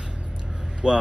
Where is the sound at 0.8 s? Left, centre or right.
Right.